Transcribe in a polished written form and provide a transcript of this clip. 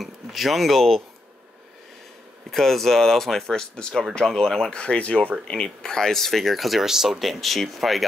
Jungle, because that was when I first discovered Jungle, and I went crazy over any prize figure because they were so damn cheap. Probably